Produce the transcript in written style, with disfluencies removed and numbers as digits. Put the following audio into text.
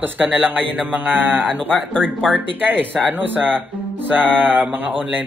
Tapos ka na lang ngayon ng mga ano ka, third party ka eh sa mga online.